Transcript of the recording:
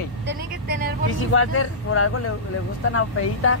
Tienen que tener Y si Walter por algo le gusta una feíta.